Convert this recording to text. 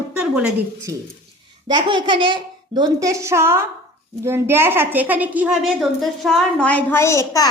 উত্তর বলে দিচ্ছি। দেখো এখানে দন্তের স ড্যাশ আছে, এখানে কি হবে? দন্তের স নয় ধয়ে একার।